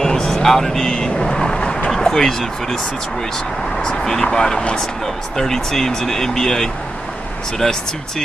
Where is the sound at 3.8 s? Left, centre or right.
Centre.